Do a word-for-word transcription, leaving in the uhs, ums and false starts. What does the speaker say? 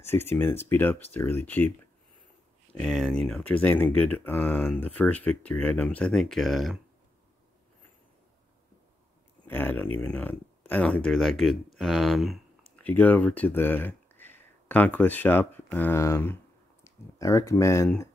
sixty minute speed ups. They're really cheap. And, you know, if there's anything good on the first victory items, I think, uh, I don't even know. I don't think they're that good. Um, if you go over to the Conquest shop, um, I recommend